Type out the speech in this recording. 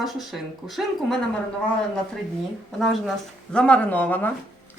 Нашу шинку. Шинку ми намаринували на 3 дні. Вона вже у нас замаринована.